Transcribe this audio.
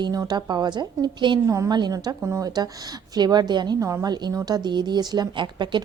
ইনোটা পাওয়া যায়, মানে প্লেন নর্মাল ইনোটা, কোনো এটা ফ্লেভার দেওয়া নেই, নর্মাল ইনোটা দিয়ে দিয়েছিলাম এক প্যাকেট।